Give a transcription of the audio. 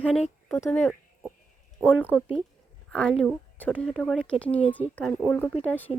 এখানে প্রথমে ওলকপি, আলু ছোটো ছোটো করে কেটে নিয়েছি, কারণ ওলকপিটা।